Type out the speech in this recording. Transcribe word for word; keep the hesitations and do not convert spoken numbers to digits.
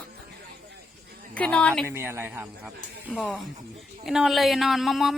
คือนอน ไม่มีอะไรทำครับ บ่นอนเลยนอนมอมอ